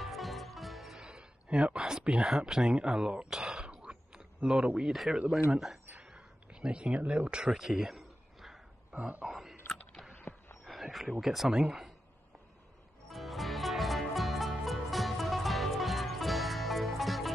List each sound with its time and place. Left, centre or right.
0.0 s music: centre
0.9 s speech: centre
3.3 s throat clearing: centre
4.4 s speech: centre
4.9 s speech: centre
5.9 s a sound: right
7.1 s speech: right
7.5 s a sound: centre
8.9 s speech: right
9.3 s speech: centre
10.1 s a sound: left
10.6 s speech: centre
13.1 s music: centre